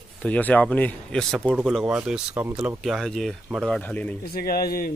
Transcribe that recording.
तो जैसे आपने इस सपोर्ट को लगवाया तो इसका मतलब क्या है, ये मडगार्ड हले नहीं? इससे क्या है, ये।